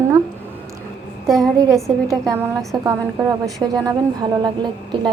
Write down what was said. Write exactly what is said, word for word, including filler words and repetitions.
তেহারি রেসিপিটা কেমন লাগছে কমেন্ট করে অবশ্যই জানাবেন। ভালো লাগলে একটি লাইক।